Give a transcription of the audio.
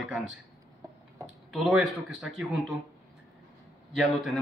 Alcance. Todo esto que está aquí junto ya lo tenemos.